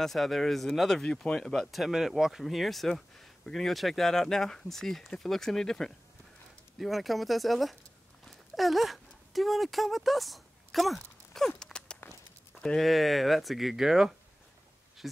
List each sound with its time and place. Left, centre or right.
0.0 s speech: centre
8.3 s a sound: centre
12.5 s speech: centre